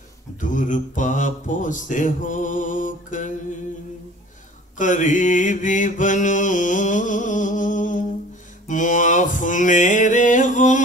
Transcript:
दूर पापों से होकर करीबी बनूं, मुआफ मेरे।